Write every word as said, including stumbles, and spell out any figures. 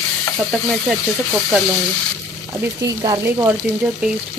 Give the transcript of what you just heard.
तब तक मैं इसे अच्छे से कुक कर लूँगी। अब इसकी गार्लिक और जिंजर पेस्ट की।